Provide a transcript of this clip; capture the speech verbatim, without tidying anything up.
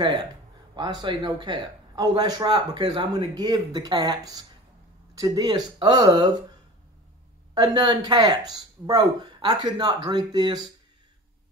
Cap. Why I say no cap? Oh, that's right, because I'm gonna give the caps to this of a none caps. Bro, I could not drink this.